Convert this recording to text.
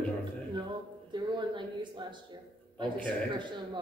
Aren't they? No, they were one I used last year. I just Okay. freshened them up.